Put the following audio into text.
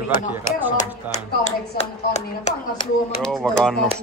Väkiä katsomassa täynnä. 8 Anniina Kangasluoma. Rouva kannustaa.